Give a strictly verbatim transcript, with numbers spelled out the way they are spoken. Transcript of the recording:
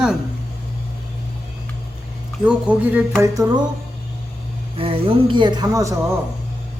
요 고기를 별도로 예, 용기에 담아서.